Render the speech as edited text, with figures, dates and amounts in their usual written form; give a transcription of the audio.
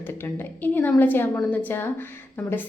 എടുത്തിട്ടുണ്ട്. ഇനി നമ്മൾ ചെയ്യാൻ പോകണമെന്ന് വെച്ചാൽ നമ്മുടെ